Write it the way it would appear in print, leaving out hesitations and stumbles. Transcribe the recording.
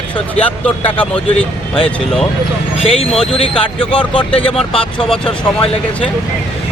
176 টাকা মজুরি হয়েছিল, সেই মজুরি কার্যকর করতে যেমন 5-6 বছর সময় লেগেছে।